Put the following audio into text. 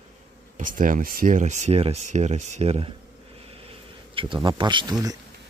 Постоянно сера, сера, сера, сера. Что-то на пар, что ли?